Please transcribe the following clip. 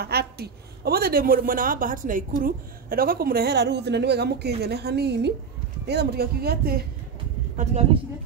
Bahati. Ũmũthĩ ndĩ mwena wa Bahati Naikuru na ndoka kũmũrehera Ruth, na nĩ wega mũkĩnyone hanini nĩgetha mũtigakiuge atĩ matigagĩcirie.